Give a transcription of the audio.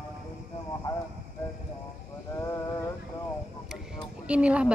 Inilah.